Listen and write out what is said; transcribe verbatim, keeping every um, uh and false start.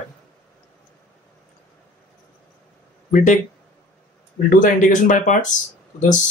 We take, we'll do the integration by parts. So this.